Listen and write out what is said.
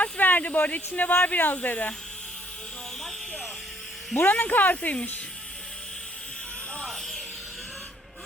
Kart verdi bu arada, içinde var biraz dedi. Buranın kartıymış.